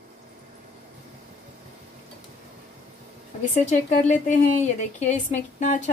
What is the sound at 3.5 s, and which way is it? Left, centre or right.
A woman's voice, left.